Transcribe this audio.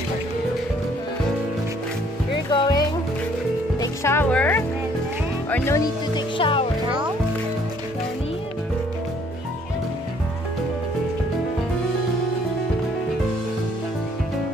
You're going take shower or no need to take shower? No. No need.